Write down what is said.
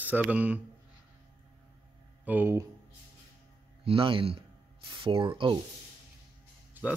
70940. That's